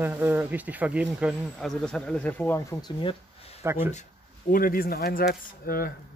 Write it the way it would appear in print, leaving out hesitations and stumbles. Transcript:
Richtig vergeben können. Also das hat alles hervorragend funktioniert. Dankeschön. Und ohne diesen Einsatz